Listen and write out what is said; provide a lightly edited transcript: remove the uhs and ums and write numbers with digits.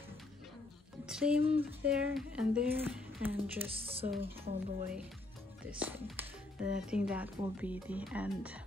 Trim there and there, and just sew all the way this thing. And I think that will be the end.